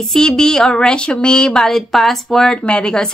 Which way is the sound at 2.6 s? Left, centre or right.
Centre.